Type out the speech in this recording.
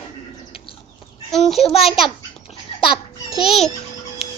มันคือมาจับ ที่